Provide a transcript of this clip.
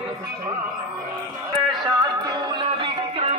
Shardula Vikrama.